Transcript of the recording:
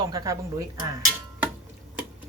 องค่ะเบิ่งดุย